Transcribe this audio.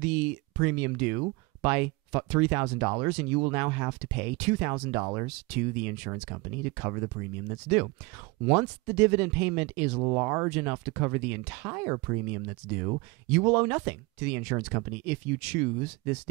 the premium due by $3,000, and you will now have to pay $2,000 to the insurance company to cover the premium that's due. Once the dividend payment is large enough to cover the entire premium that's due, you will owe nothing to the insurance company if you choose this